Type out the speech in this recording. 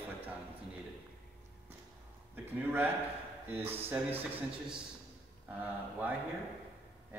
Foot tongue if you need it. The canoe rack is 76 inches wide here.